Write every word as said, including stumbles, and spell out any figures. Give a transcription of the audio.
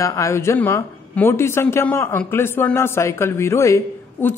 આયોજનમાં મોટી સંખ્યામાં અંકલેશ્વરના સાયકલ વીરોએ.